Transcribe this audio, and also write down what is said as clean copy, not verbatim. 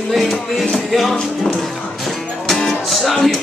Ladies young. Some.